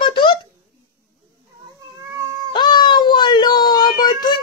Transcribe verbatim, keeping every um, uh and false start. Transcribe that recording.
Bătut? Aoleo, a bătut.